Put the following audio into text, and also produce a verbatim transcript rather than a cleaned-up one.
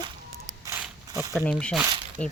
ఒక్క నిమిషం. ఈ.